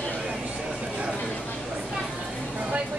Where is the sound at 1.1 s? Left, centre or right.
Left.